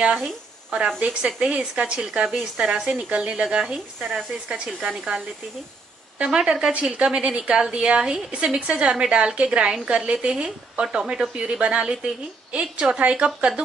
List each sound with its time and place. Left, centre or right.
0.2 s speech: right
1.2 s a woman's voice: centre